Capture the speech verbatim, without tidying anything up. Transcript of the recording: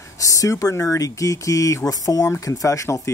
Super nerdy, geeky, reformed confessional theology.